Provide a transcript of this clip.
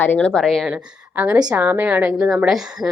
കാര്യങ്ങൾ പറയുകയാണ്. അങ്ങനെ ശ്യാമയാണെങ്കിൽ നമ്മുടെ